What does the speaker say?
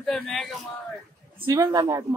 சிவன் தான்.